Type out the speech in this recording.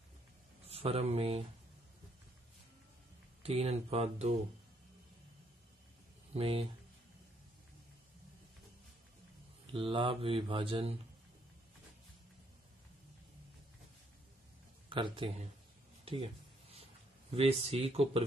Firm में 3:2 में लाभ विभाजन करते हैं, ठीक है। वे सी को।